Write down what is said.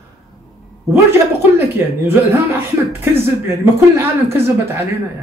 وبرجع بقول لك يعني إذا إلهام أحمد تكذب، يعني ما كل العالم كذبت علينا. يعني.